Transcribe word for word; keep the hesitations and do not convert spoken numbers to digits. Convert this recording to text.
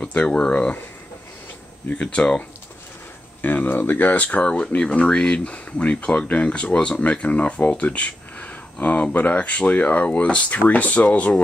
But they were, uh, you could tell. And uh, the guy's car wouldn't even read when he plugged in because it wasn't making enough voltage. Uh, but actually, I was three cells away.